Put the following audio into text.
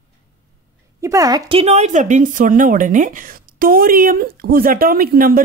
இப்போ ஆக்டினாய்ட்ஸ் அப்படின்னு சொன்ன உடனே thorium whose atomic number